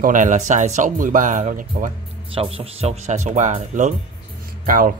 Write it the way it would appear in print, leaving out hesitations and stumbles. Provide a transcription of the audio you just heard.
Con này là size 63 các bác, size 63 này, lớn, cao.